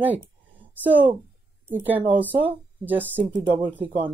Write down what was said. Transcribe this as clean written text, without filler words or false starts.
Right, so you can also just simply double click on